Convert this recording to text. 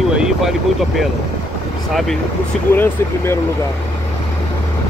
Aí vale muito a pena, sabe? Por segurança em primeiro lugar.